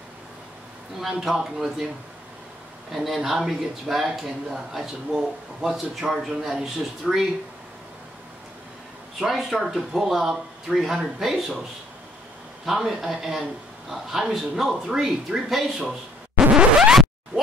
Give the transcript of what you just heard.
And I'm talking with him. And then Jaime gets back, and I said, well, what's the charge on that? He says, 3. So I start to pull out 300 pesos. Tommy and Jaime says, no, 3 pesos.